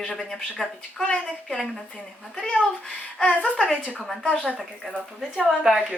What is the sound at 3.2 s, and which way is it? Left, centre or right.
Speech, centre.